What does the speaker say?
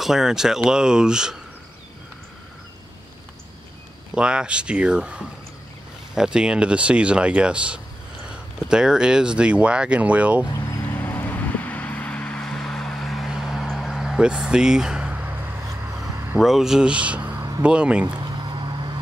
Clearance at Lowe's last year at the end of the season, I guess. But there is the wagon wheel with the roses blooming.